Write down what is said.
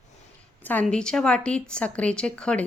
चांदीच्या वाटीत साखरेचे खडे.